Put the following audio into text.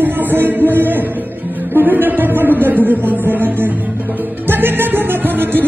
Ma fɔ i dɔ ye ninnu ne ko k'olu tɛ juguman fɔla ɲɛ. Kabi ne donna Konakiri.